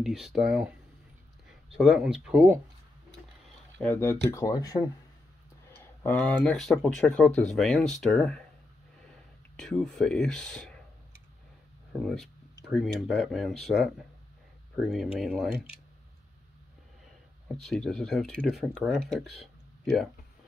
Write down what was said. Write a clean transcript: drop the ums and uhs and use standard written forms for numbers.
Style. So that one's cool. Add that to collection. Next up, we'll check out this Vanster Two-Face from this premium Batman set. Premium mainline. Let's see, does it have two different graphics? Yeah.